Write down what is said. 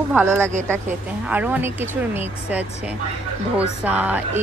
খুব ভালো লাগে এটা খেতে। আরও অনেক কিছুর মিক্স আছে, ধোসা,